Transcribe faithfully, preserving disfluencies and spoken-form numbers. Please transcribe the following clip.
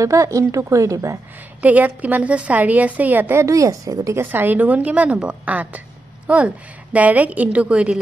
কৰিবা ইনটু কৰি দিবা। এতিয়া ইয়াত কিমান আছে? চাৰি আছে, ইয়াতে দুই আছে, গতিকে চাৰি দুগুণ কিমান হ'ব? আঠ হ'ল। ডাইৰেক্ট ইনটু কৰি দিলে।